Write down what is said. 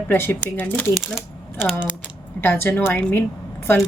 Plus shipping అండి. దీంట్లో dozen, I mean 12.